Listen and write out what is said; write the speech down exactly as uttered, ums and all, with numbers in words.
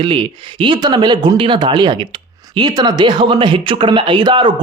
ಈತನ ಮೇಲೆ ಗುಂಡಿನ ದಾಳಿಯಾಗಿತ್ತು. ಈತನ ದೇಹವನ್ನು ಹೆಚ್ಚು ಕಡಿಮೆ ಐದಾರು.